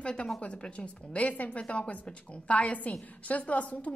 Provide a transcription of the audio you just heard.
Vai ter uma coisa pra te responder, sempre vai ter uma coisa pra te contar. E assim, a chance do assunto